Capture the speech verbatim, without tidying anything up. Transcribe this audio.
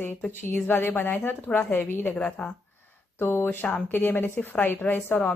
तो चीज़ वाले बनाए थे ना, तो थोड़ा हैवी लग रहा था। तो शाम के लिए मैंने सिर्फ फ्राइड राइस और।